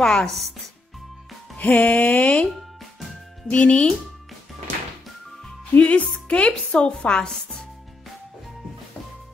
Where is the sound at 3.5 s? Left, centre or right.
Left.